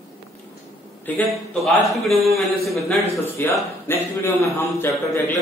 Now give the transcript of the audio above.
ठीक है, तो आज की वीडियो में मैंने सिर्फ इतना डिस्कस किया। नेक्स्ट वीडियो में हम चैप्टर के अगले